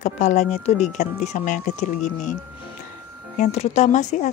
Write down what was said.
Kepalanya itu diganti sama yang kecil gini. Yang terutama sih.